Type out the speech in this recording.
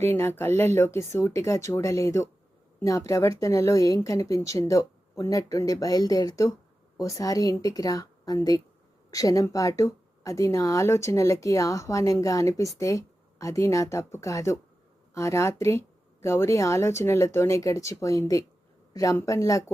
నా కళ్ళల్లోకి సూటిగా చూడలేదు. నా ప్రవర్తనలో ఏం కనిపించిందో ఉన్నట్టుండి బయలుదేరుతూ ఓసారి ఇంటికి రా అంది. క్షణంపాటు అది నా ఆలోచనలకి ఆహ్వానంగా అనిపిస్తే అది నా తప్పు కాదు. ఆ రాత్రి గౌరీ ఆలోచనలతోనే గడిచిపోయింది. రంపంలా.